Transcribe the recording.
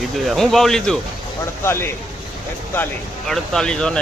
લીધું છે. શું ભાવ લીધું? 48, 41. 4800 ને.